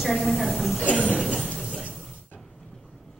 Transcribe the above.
Starting with our compendium.